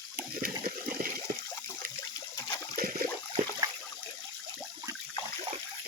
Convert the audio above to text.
(no speech)